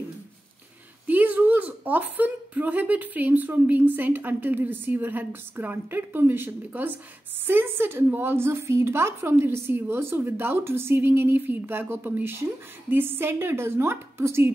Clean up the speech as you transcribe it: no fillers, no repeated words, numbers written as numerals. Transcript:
These rules often prohibit frames from being sent until the receiver has granted permission, because since it involves a feedback from the receiver, so without receiving any feedback or permission, the sender does not proceed.